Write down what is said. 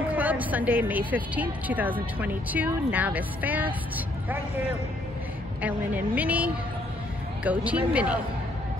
Club, Sunday, May 15th, 2022, Novice Fast. Thank you. Ellen and Minnie, go Team Minnie.